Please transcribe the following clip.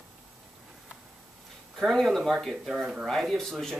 Currently on the market, there are a variety of solutions.